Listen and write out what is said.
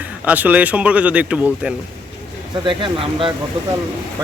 আসলে এ সম্পর্কে যদি একটু বলতেন। আচ্ছা দেখেন, আমরা গতকাল